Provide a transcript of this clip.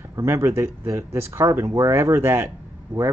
Remember, this carbon, wherever that